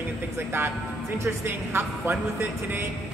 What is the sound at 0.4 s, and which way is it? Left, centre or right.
Speech, right.